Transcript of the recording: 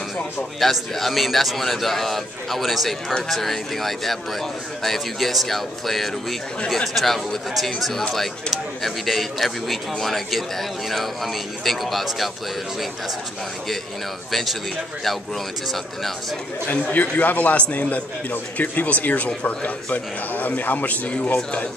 That's one of the, I wouldn't say perks or anything like that, but like if you get Scout Player of the Week, you get to travel with the team. So it's like every day, every week you want to get that, you know? I mean, you think about Scout Player of the Week, that's what you want to get, you know? Eventually, that will grow into something else. And you have a last name that, you know, people's ears will perk up, but I mean, how much do you hope that